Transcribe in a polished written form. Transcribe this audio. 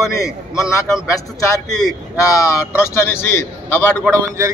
మన నాకు best charity trust అనేసి అవార్డు కూడా జరిగింది.